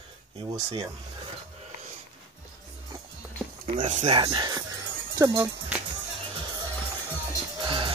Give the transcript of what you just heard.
You will see them. And that's that. What's up, Mom?